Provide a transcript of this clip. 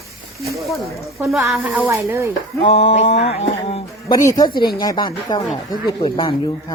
คน เพิ่นว่าเอาไว้เลย อ๋อ ไปขาย อ๋อ บัดนี้เธอสิได้ย้ายบ้านคือเก่าน่ะ เธอสิเปิดบ้านอยู่